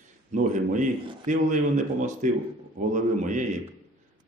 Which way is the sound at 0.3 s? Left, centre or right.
Right.